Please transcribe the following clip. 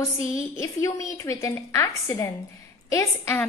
See, if you meet with an accident is an